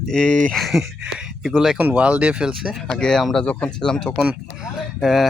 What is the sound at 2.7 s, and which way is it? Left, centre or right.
Speech, centre.